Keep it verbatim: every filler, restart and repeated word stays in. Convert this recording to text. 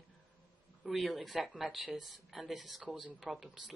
real exact matches, and this is causing problems.